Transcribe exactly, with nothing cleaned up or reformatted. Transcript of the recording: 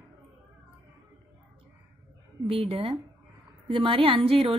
Bead. இது மாதிரி அஞ்சு ரோல்.